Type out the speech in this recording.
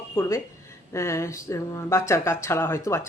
করবে, বাচ্চার কাজ ছাড়া হয়তো বাচ্চা।